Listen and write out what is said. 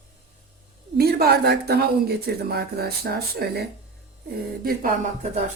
Bir bardak daha un getirdim arkadaşlar. Şöyle bir parmak kadar.